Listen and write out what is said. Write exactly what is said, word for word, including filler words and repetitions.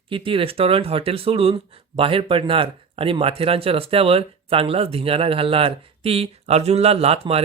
की ती restaurant, hotel सोडून बाहेर पडणार आणि माथेरानच्या रस्त्यावर चांगलाच धिंगाणा घालणार. ती अर्जुनला लाथ मारेल.